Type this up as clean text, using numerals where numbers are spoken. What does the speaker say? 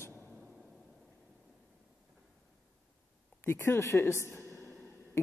Die Kirche ist in